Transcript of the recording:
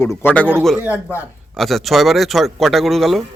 গরু কটা গরু গেল? একবার। আচ্ছা, 6 বারে কটা গরু গেল?